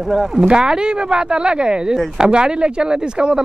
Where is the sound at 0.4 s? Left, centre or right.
Centre.